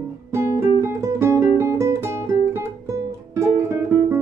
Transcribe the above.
(no speech)